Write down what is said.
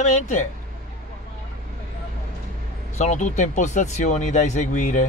Ovviamente sono tutte impostazioni da eseguire.